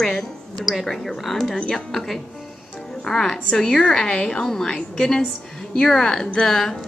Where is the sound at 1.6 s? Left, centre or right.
Left.